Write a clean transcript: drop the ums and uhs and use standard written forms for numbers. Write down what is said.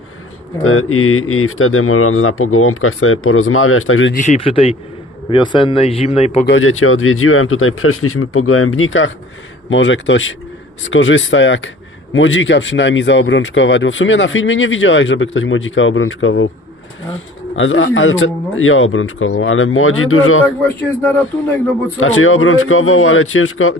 I wtedy można po gołąbkach sobie porozmawiać. Także dzisiaj przy tej wiosennej, zimnej pogodzie Cię odwiedziłem. Tutaj przeszliśmy po gołębnikach. Może ktoś skorzysta, jak młodzika przynajmniej zaobrączkować, bo w sumie na filmie nie widziałem, żeby ktoś młodzika obrączkował. No. Ja obrączkował, ale młodzi dużo. No, tak właśnie jest na ratunek, no bo co? Znaczy ja obrączkował, ale ciężko,